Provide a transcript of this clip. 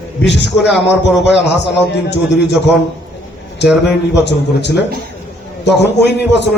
বিশেষ করে আমার বড় ভাই আলহাজ আলাউদ্দিন চৌধুরী যখন চেয়ারম্যান নির্বাচন করেছিলেন, তখন ওই নির্বাচনের।